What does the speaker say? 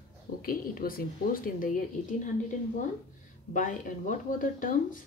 Okay, it was imposed in the year 1801 by, and what were the terms?